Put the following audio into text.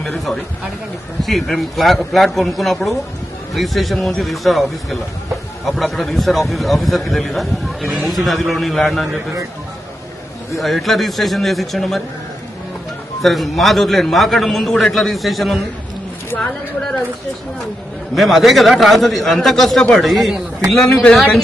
Very sorry. అడగండి sir. మేము plot కొనుక్కున్నప్పుడు registration గురించి రిజిస్టార్ ఆఫీస్కి వెళ్ళాం. అప్పుడు అక్కడ రిజిస్టర్ ఆఫీసర్కి తెలీదా ఇది మూసీ నదిలోని ల్యాండ్ అని చెప్పేసి? ఎట్లా రిజిస్ట్రేషన్ చేసి ఇచ్చిండు మరి? సరే, మాది వదిలేండి, మాకంటే ముందు కూడా ఎట్లా రిజిస్ట్రేషన్ ఉంది? వాళ్ళది కూడా రిజిస్ట్రేషన్ ఉంది. మేము అదే కదా ట్రాన్స్ఫర్ అంత కష్టపడి పిల్లల్ని.